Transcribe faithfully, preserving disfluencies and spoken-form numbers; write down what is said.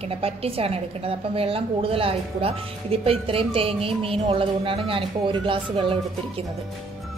പറ്റിച്ചാണ് എടുക്കേണ്ടത്. അപ്പം വെള്ളം കൂടുതലായിക്കൂടാ. ഇതിപ്പോൾ ഇത്രയും തേങ്ങയും മീനും ഉള്ളത് കൊണ്ടാണ് ഞാനിപ്പോൾ ഒരു ഗ്ലാസ് വെള്ളം എടുത്തിരിക്കുന്നത്.